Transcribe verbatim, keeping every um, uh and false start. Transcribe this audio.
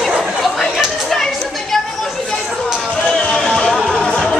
Ой, я не знаю, що таке, я не можу, я йду.